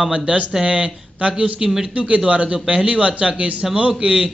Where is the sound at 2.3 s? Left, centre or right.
Right.